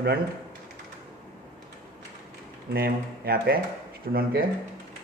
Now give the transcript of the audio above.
Student name, यहाँ पे student के।